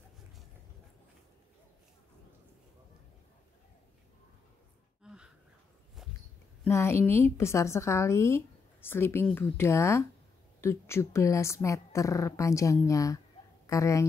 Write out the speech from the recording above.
Nah, ini besar sekali Sleeping Buddha, 17 meter panjangnya. Karyanya.